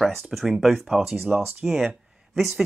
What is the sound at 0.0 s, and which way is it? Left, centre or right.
Speech, centre.